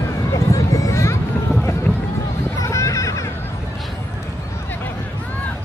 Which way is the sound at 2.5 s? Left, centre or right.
Left.